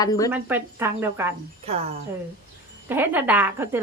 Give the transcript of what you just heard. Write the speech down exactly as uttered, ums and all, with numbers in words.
กันเบิด มันไปทางเดียวกัน ค่ะ เออ ก็เห็นแต่ดากเขาติ